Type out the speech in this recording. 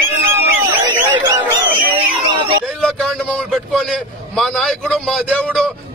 జైల్లో కాండి మమ్మల్ని పెట్టుకొని మా నాయకుడు మా దేవుడు.